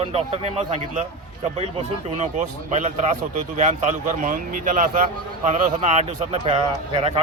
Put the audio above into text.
पण डॉक्टरने मला सांगितलं का बैल बसून ठेवू नकोस, बैलाला त्रास होतोय, तू व्यायाम चालू कर. म्हणून मी त्याला असा 15 दिवसांना 8 दिवसांना फेरा.